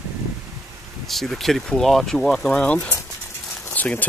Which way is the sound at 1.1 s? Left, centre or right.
Centre.